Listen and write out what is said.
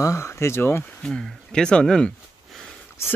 되죠. 개선은.